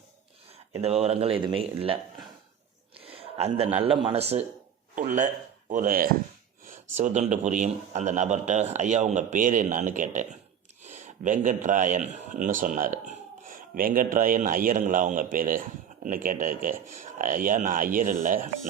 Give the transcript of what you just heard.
இந்த விவரங்கள் எதுவுமே இல்லை. அந்த நல்ல மனசு உள்ள ஒரு சிவத்தொண்டு புரியும் அந்த நபர்கிட்ட, ஐயா உங்கள் பேர் என்னான்னு கேட்டேன். வெங்கட்ராயன்னு சொன்னார். வெங்கட்ராயன் ஐயருங்களா உங்கள் பேருன்னு கேட்டதுக்கு, ஐயா நான் ஐயர் இல்லை,